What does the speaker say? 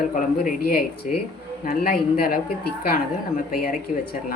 குழம்பு ரெடி ஆயிடுச்சு. நல்லா இந்த அளவுக்கு திக்கானதும் நம்ம இப்போ இறக்கி வச்சிடலாம்.